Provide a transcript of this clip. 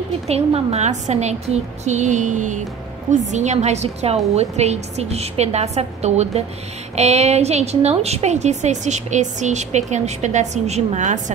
Sempre tem uma massa, né, que cozinha mais do que a outra e se despedaça toda. Gente, não desperdiça esses pequenos pedacinhos de massa.